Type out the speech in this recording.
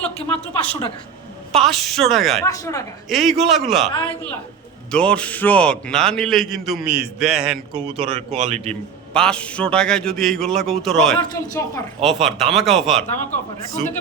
লক্ষে মাত্র 500 টাকা। 500 টাকায়? 500 টাকা। এই গোলাগুলা? হ্যাঁ, এগুলা। দর্শক, না নিলেই কিন্তু মিস। দেখেন কবুতরের কোয়ালিটি, 500 টাকায় যদি এই গোল্লা কবুতর হয়। অফার চলছে, অফার। অফার, ধামাকা অফার। ধামাকা অফার এখন থেকে।